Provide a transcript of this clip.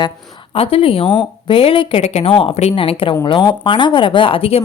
அதுலேயும் வேலை கிடைக்கணும் அப்படின்னு நினைக்கிறவங்களும் பணவரவு அதிகமாக.